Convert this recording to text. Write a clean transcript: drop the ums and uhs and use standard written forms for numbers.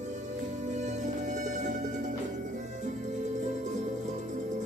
(no speech)